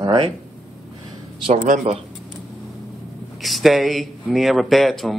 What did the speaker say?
All right? So remember, stay near a bathroom.